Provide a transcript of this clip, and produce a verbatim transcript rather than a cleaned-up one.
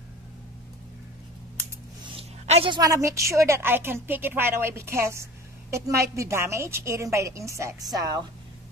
I just wanna make sure that I can pick it right away because it might be damaged, eaten by the insects. So.